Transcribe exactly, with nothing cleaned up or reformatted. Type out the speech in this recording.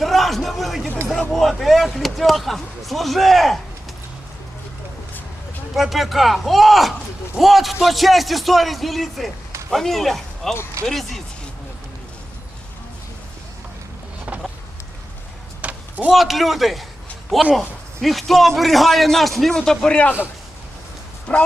Страшно вилетіти з роботи. Ех, Вітьоха, служи! П П К. О! Вот хто честь і совість міліції. Фамілія. А от Березіцький моя фамілія. Вот люди. О! І хто оберігає наш нібито порядок?